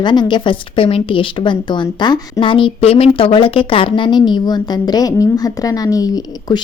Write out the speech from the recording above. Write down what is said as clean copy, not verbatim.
ನನಗೆ first payment ಎಷ್ಟು ಬಂತು ಅಂತ. ನಾನು ಈ ಪೇಮೆಂಟ್ ತೊಗೊಳಕ್ಕೆ ಕಾರಣನೇ ನೀವು ಅಂತಂದರೆ ನಿಮ್ಮ ಹತ್ರ ನಾನು ಈ ಖುಷಿ.